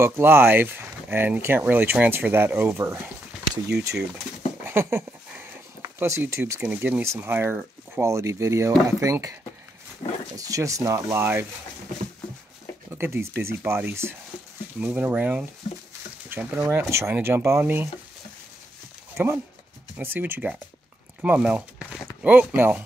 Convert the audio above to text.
Live, and you can't really transfer that over to YouTube. Plus, YouTube's going to give me some higher quality video, I think. It's just not live. Look at these busy bodies moving around, jumping around, trying to jump on me. Come on, let's see what you got. Come on, Mel. Oh, Mel.